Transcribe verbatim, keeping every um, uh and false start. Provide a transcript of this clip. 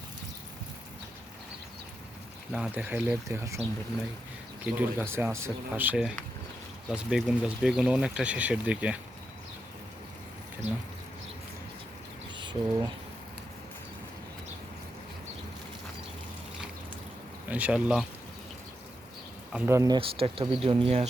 না দেখাইলে দেখা সম্ভব নাই। খেজুর গাছে আছে পাশে, প্লাস বেগুন গাছ, বেগুন অনেকটা শেষের দিকে কেন। সো ইনশাল্লাহ আমরা নেক্সট একটা ভিডিও নিয়ে।